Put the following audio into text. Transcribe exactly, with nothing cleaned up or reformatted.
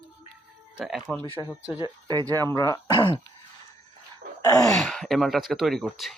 তা এখন বিষয় হচ্ছে যে এই যে আমরা এই মালটা আজকে তৈরি করছি।